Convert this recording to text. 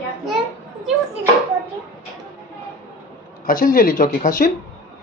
खाशील जेली चॉकी खाशील?